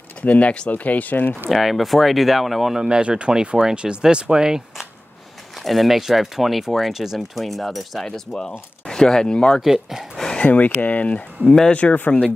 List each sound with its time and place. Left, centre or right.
0.2 s speech: left
1.5 s speech: centre
3.0 s speech: right
5.6 s speech: centre
8.4 s speech: centre
9.6 s speech: centre
10.3 s a sound: left
10.8 s speech: left
11.4 s speech: centre
11.7 s speech: left